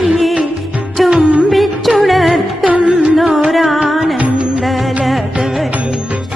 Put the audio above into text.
ചുംബിച്ചുണർത്തുന്നൊരാനന്ദലഹരി.